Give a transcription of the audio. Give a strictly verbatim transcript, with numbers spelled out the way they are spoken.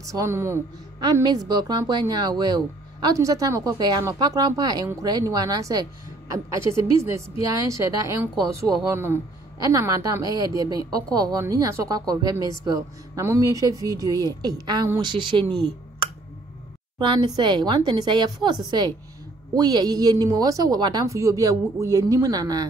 Hɔnom o, a Mzbel koraa mpo anya aware o. Atumi sɛ time ɔkɔkɔ ɛyɛ anɔpa koraa mpo a nkwaraa ni hɔ anaasɛ akyɛ sɛ business biara nhyɛ da nkɔɔ so wɔ hɔnom. Ɛna madam ɛyɛ deɛ bɛn ɔkɔɔ hɔ no ne nya sɛ ɔkɔ akɔhwɛ Mzbel. Na mommɛhwɛ video yɛ ei, ahohyehyɛ nie koraa ne sɛ one thing sɛ ɛyɛ force sɛ woyɛ yɛnim wɔ sɛ wadamfo yɛ obi a yɛnim nana.